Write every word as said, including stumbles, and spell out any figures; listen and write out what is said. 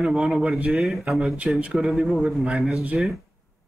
One over J আমরা change করে দিব with minus J.